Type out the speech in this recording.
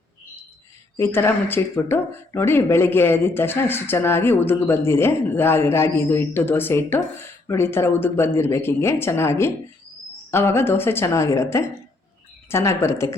ಈ ಥರ ಮುಚ್ಚಿಟ್ಬಿಟ್ಟು ನೋಡಿ, ಬೆಳಿಗ್ಗೆ ಎದ್ದಿದ ತಕ್ಷಣ ಎಷ್ಟು ಚೆನ್ನಾಗಿ ಉದುಗು ಬಂದಿದೆ ರಾಗಿದು ಹಿಟ್ಟು, ದೋಸೆ ಹಿಟ್ಟು. ನೋಡಿ, ಈ ಥರ ಉದುಗ್ ಬಂದಿರ್ಬೇಕು ಹಿಂಗೆ ಚೆನ್ನಾಗಿ. ಆವಾಗ ದೋಸೆ ಚೆನ್ನಾಗಿರುತ್ತೆ, ಚೆನ್ನಾಗಿ ಬರುತ್ತೆ.